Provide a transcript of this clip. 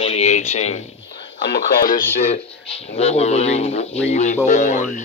2018. I'm gonna call this shit Wolverine Reborn.